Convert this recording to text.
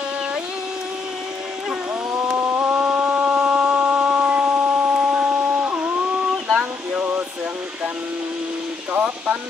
Ôi, ꞌláng iêu sương căn ꞌcọ păn